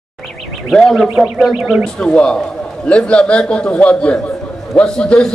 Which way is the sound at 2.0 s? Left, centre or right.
Centre.